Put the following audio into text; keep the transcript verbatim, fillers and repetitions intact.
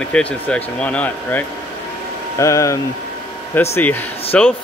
The kitchen section, why not, right? Um, let's see. So